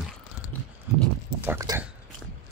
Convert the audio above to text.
Так-то.